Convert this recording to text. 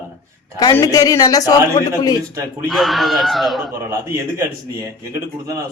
கண்ணு தெரியும், நல்லா சோப்பு போட்டு குளி. குளிச்சிட்டேன். குளிக்காத போது அடிச்சிருந்தா கூட பரவாயில்ல. அது எதுக்கு அடிச்சினியே? எங்கிட்ட கொடுத்தா நான்.